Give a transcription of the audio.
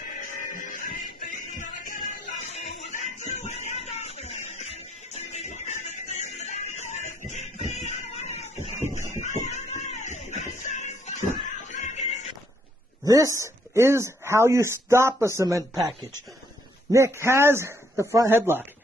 This is how you stop a cement package. Nick has the front headlock.